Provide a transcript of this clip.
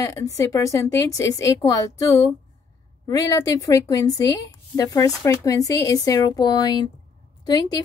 Percentage is equal to relative frequency. The first frequency is 0.25.